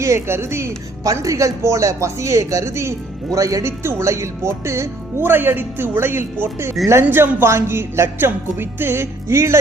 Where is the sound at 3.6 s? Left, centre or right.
Right.